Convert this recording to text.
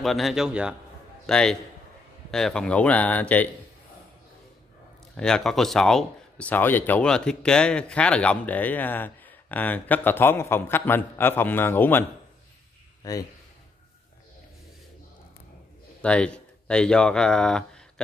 Bên ha chú. Dạ. Đây là phòng ngủ nè anh chị. Đây là có cửa sổ và chủ là thiết kế khá là rộng để rất là thoáng phòng khách mình, ở phòng ngủ mình. Đây do.